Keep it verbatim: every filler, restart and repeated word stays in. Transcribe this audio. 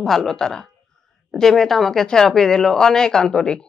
ভালো তারা। যে মেয়েটা আমাকে থেরাপি দিল অনেক আন্তরিক।